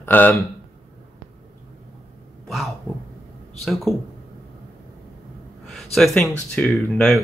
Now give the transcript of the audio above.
Wow, so cool. So things to note.